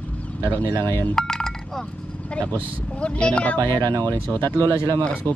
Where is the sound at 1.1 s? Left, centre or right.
Centre.